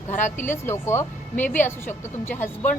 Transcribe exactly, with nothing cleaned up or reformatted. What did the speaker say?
घरातीलच लोक may be असू शकतो, तुमचे हजबंड.